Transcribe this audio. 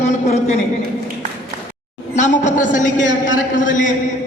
ಕೋರುತ್ತೇನೆ. ನಾಮಪತ್ರ ಸಲ್ಲಿಕೆಯ ಕಾರ್ಯಕ್ರಮದಲ್ಲಿ.